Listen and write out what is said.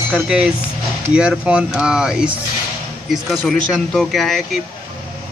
करके इस ईयरफोन इसका सॉल्यूशन तो क्या है कि।